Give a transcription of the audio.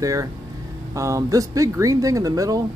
There. This big green thing in the middle,